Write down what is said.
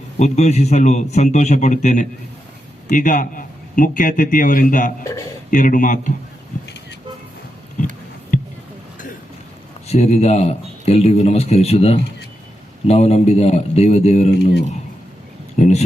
ಉದ್ಘೋಷಿಸಲು ಸಂತೋಷ ಪಡುತ್ತೇನೆ. ಈಗ ಮುಖ್ಯ ಅತಿಥಿಯವರಿಂದ ಎರಡು ಮಾತು. ಸೇರಿದ ಎಲ್ರಿಗೂ ನಮಸ್ಕರಿಸುದ, ನಾವು ನಂಬಿದ ದೈವ ದೇವರನ್ನು ನೆನೆಸು.